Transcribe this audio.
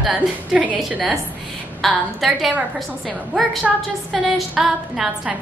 Done during H&S. Third day of our personal statement workshop just finished up. Now it's time